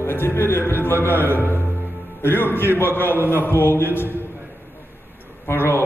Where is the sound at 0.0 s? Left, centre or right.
Left.